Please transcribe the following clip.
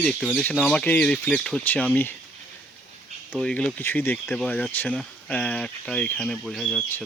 দেখতে পাচ্ছেন, আমাকেই রিফ্লেক্ট হচ্ছে আমি তো, এগুলো কিছুই দেখতে পাওয়া যাচ্ছে না। একটা এখানে বোঝা যাচ্ছে।